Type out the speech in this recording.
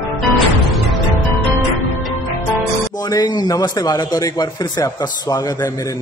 Morning, नमस्ते भारत, और एक बार फिर से आपका स्वागत है मेरे।